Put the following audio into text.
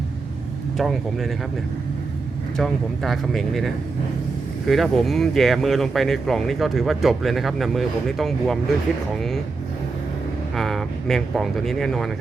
จ้องผมเลยนะครับเนี่ย จ้องผมตาเขม็งเลยนะ คือถ้าผมแย่มือลงไปในกล่องนี่ก็ถือว่าจบเลยนะครับนะมือผมนี่ต้องบวมด้วยพิษของ แมงป่องตัวนี้แน่นอนนะ